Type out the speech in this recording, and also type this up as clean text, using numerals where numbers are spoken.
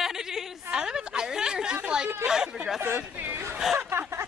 I don't know if it's irony or just like passive aggressive.